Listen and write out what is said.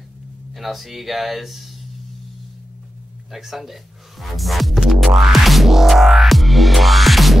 And I'll see you guys next Sunday.